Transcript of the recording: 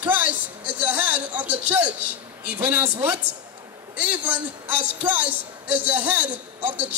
Christ is the head of the church. Even as what? Even as Christ is the head of the